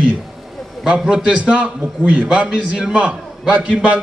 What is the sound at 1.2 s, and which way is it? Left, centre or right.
A man's voice, right.